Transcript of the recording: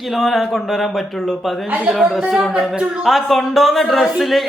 കിലോനാ കൊണ്ടുവരാൻ പറ്റുള്ളൂ. 15 kilo dress കൊണ്ടുവന്ന് ആ കൊണ്ടുവന്ന ഡ്രസ്സിൽ.